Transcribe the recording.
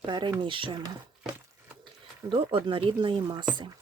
Перемішуємо до однорідної маси.